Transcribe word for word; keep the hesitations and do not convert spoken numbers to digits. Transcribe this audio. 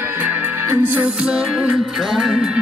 Und so klar und rein.